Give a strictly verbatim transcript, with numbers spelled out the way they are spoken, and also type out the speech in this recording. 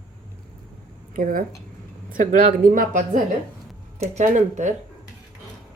हे बघा, सगळं अगदी मापात झालं. त्याच्यानंतर.